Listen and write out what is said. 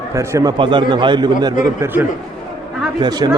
Perşembe pazarından hayırlı günler. Bugün Perşembe.